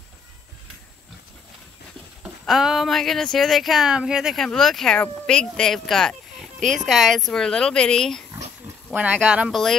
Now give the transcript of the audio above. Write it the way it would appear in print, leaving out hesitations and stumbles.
Oh my goodness, here they come, here they come. Look how big they've got. These guys were little bitty when I got them, believe